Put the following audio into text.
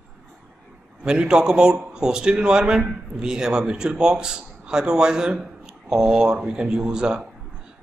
When we talk about hosted environment, we have a VirtualBox hypervisor, or we can use a